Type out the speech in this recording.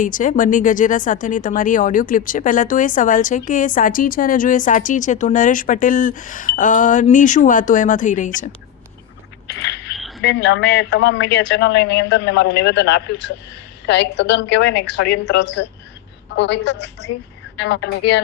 છે. બન્ની ગજેરા સાથેની તમારી ઓડિયો ક્લિપ છે. પહેલાં તો એ સવાલ છે કે એ સાચી છે અને જો એ સાચી છે તો નરેશ પટેલ ની શું વાતો એમાં થઈ રહી છે? બેન, અમે તમામ મીડિયા ચેનલની અંદર મેં મારું નિવેદન આપ્યું છે કે આ એક તદ્દન કહેવાય ને એક ષડયંત્ર છે, કોઈ નથી. એમાં મીડિયા.